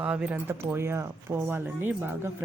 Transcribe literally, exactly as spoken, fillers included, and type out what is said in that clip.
ఆవిరంతా పోయా పోవాలండి బాగా.